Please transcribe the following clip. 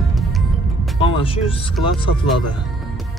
Mana shu sklad sotiladi.